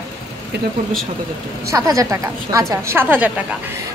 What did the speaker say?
এটা পড়বে 7000 টাকা। 7000 টাকা। আচ্ছা, 7000 টাকা।